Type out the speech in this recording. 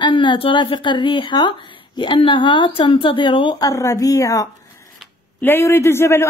أن ترافق الريح لأنها تنتظر الربيع. لا يريد الجبل.